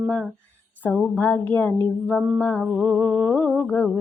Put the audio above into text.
సౌభాగ్య నివ్వమ్మ ఓ.